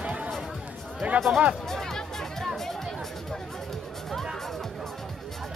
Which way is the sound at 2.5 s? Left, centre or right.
Centre.